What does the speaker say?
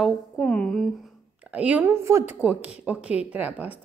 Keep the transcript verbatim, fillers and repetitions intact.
Cum? Eu nu văd cu ochii ok treaba asta.